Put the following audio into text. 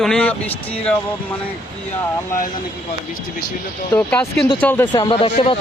উনি বৃষ্টির অভাব, মানে কি আল্লাহ জানে কি করে, বৃষ্টি বেশি হলে তো। তো কাজ কিন্তু চলতেছে, আমরা দেখতে পাচ্ছি।